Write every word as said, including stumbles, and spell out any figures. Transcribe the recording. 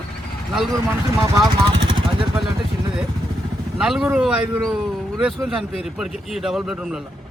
నలుగురు మనుషులు మా బావ మా బంజర్పల్లి అంటే చిన్నదే, నలుగురు ఐదుగురు ఊరేసుకొని చనిపోయారు ఇప్పటికి ఈ డబల్ బెడ్రూమ్లలో.